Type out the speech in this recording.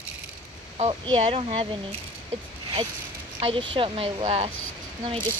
Oh, yeah, I don't have any. I just shot my last. Let me just